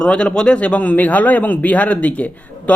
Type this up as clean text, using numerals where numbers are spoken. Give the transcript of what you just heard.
অরুণাচল প্রদেশ এবং মেঘালয় এবং বিহারের দিকে।